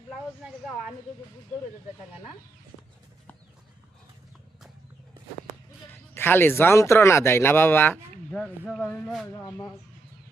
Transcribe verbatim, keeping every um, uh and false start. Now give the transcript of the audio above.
Blouse নাকি যাও, আমি তো দৌড়ে যেতে থাকা না। খালি যন্ত্রণা দেয় না বাবা। আমার।